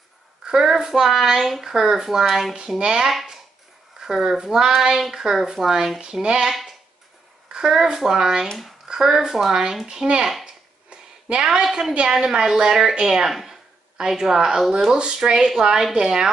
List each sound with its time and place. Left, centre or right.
0.5 s speech: centre
2.2 s speech: centre
2.8 s a child's voice: right
3.1 s speech: centre
6.2 s a child's voice: right
7.5 s a child's voice: centre
10.4 s a sound: right
11.4 s speech: centre